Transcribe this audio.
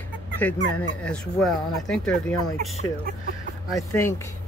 pigmented as well, and I think they're the only two. I think